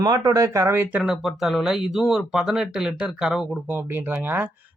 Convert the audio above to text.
மாட்டோட கறவை திறனை பொறுத்த அளவில் இதுவும் ஒரு 18 லிட்டர் கறவை கொடுக்கும் அப்படின்றாங்க.